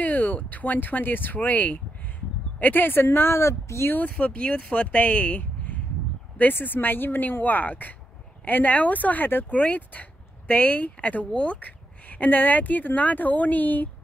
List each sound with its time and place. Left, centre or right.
0.0 s speech: left
4.0 s speech: left
6.6 s speech: left
9.5 s speech: left